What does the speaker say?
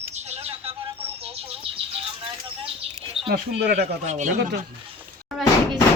না, সুন্দর একটা কথা বলেন। দেখো তো।